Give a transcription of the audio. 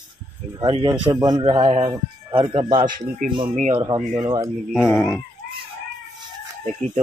घर जब से बन रहा है, घर का बात उनकी मम्मी और हम दोनों आदमी दिए। देखी तो।